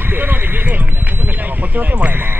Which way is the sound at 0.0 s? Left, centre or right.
Right.